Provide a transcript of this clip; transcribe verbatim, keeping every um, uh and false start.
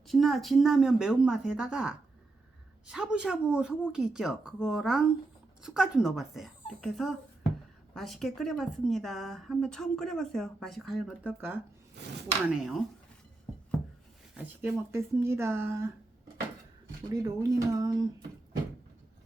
진라, 진라면 매운맛에다가 샤브샤브 소고기 있죠? 그거랑 숟갈 좀 넣어봤어요. 이렇게 해서 맛있게 끓여봤습니다. 한번 처음 끓여봤어요. 맛이 과연 어떨까? 궁금하네요. 맛있게 먹겠습니다. 우리 로운이는.